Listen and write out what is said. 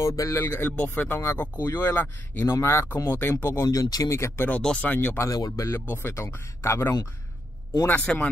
Devolverle el bofetón a Cosculluela y no me hagas como Tempo con John Chimmy, que esperó 2 años para devolverle el bofetón. Cabrón, una semana.